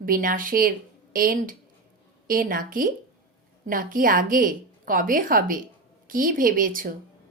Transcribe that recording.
বিনাশের এন্ড এ নাকি আগে? কবে হবে? কি ভেবেছ?